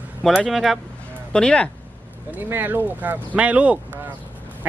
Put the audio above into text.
หมดแล้วใช่ไหมครับ ตัวนี้ล่ะ ตัวนี้แม่ลูกครับ แม่ลูก ครับ